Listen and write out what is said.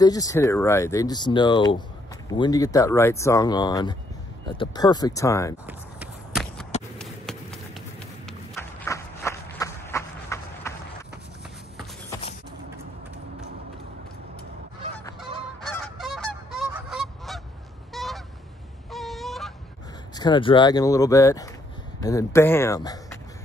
They just hit it right. They just know when to get that right song on at the perfect time. It's kind of dragging a little bit, and then bam.